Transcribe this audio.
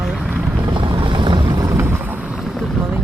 Тут маленькі.